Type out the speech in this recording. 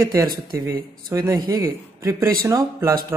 ತಯಾರಿಸುತ್ತೇವೆ? ಸೊ ಇದನ್ನ ಹೇಗೆ preparation of plaster.